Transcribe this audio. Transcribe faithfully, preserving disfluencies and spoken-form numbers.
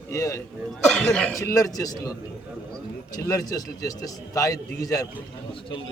ఏ చిల్లర చిల్లర చేస్తులు వద్దు. చిల్లర చేస్తులు చేస్తే స్థాయి దిగజారిపోతుంది.